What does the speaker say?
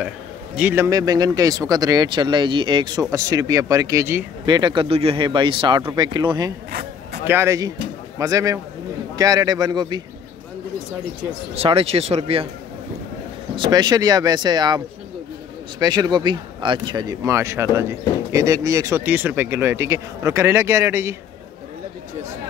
जी लंबे बैंगन का इस वक्त रेट चल रहा है जी 180 रुपया पर केजी। पेटा कद्दू जो है भाई 60 रुपये किलो है। क्या रेट जी, मज़े में हो? क्या रेट है बंद गोभी? 650 रुपया। स्पेशल या वैसे आम स्पेशल गोभी? अच्छा जी माशाल्लाह जी, ये देख लीजिए 130 रुपये किलो है, ठीक है। और करेला क्या रेट है जी?